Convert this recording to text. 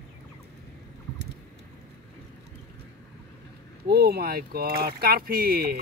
Oh my God, কার্ফি।